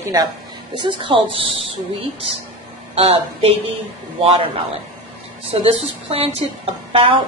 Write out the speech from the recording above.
Up. This is called Sweet Baby Watermelon. So this was planted about